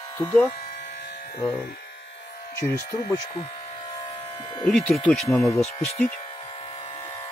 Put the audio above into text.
Туда, через трубочку. Литр точно надо спустить.